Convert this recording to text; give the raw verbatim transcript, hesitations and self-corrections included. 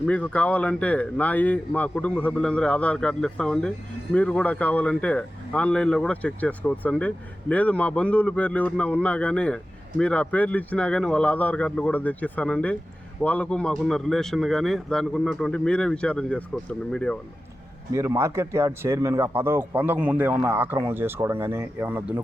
మీకు కావాలంటే నాయి మా కుటుంబ సభ్యులందరూ ఆధార్ కార్డులు ఇస్తామండి. మీరు కూడా కావాలంటే ఆన్లైన్లో కూడా చెక్ చేసుకోవచ్చండి. లేదు మా బంధువుల పేర్లు ఎవరైనా ఉన్నా కానీ మీరు ఆ పేర్లు ఇచ్చినా కానీ వాళ్ళ ఆధార్ కార్డులు కూడా తెచ్చిస్తానండి. వాళ్ళకు మాకున్న రిలేషన్ కానీ దానికి ఉన్నటువంటి మీరే విచారం చేసుకోవచ్చండి మీడియా వాళ్ళు. మీరు మార్కెట్ యార్డ్ చైర్మన్గా పదవి పొందక ముందు ఏమన్నా ఆక్రమణలు చేసుకోవడం కానీ ఏమన్నా దున్ను.